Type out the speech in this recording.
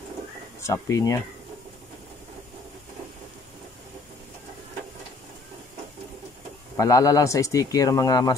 Sa pinya. Palala lang sa sticker mga.